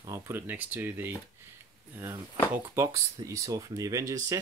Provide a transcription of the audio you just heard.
I'll put it next to the Hulk box that you saw from the Avengers set.